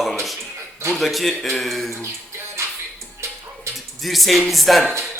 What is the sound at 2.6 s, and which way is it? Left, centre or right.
Music, right.